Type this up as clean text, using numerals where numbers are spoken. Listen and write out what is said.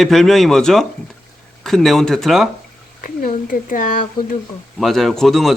별명이 뭐죠? 큰 네온 테트라? 큰 네온 테트라 고등어. 맞아요. 고등어.